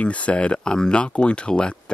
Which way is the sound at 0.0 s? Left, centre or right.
Left.